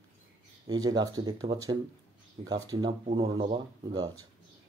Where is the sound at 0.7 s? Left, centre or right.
Centre.